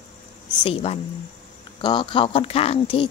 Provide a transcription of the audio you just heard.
4 วัน ก็เขาค่อนข้างที่